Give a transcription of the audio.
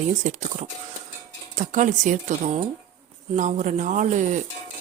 சேர்த்துக்கிறோம். தக்காளி சேர்த்ததும் நான் ஒரு 4